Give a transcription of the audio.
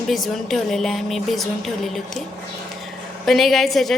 भिजवून ठेवलेलं आहे, मी भिजवून ठेवलेली होती. पण हे गाईज, ह्याच्यात.